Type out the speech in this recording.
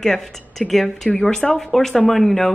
Gift to give to yourself or someone you know.